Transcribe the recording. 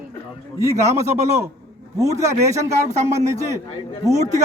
ఈ గ్రామ సభలో పూర్తిగా రేషన్ కార్డుకు సంబంధించి పూర్తిగా.